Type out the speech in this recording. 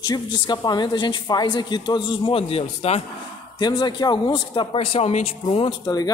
Tipo de escapamento a gente faz aqui, todos os modelos, tá? Temos aqui alguns que tá parcialmente pronto, tá ligado?